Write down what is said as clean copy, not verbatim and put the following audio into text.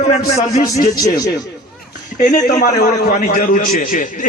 Government service જે છે એને તમારે ઓળખવાની જરૂર છે.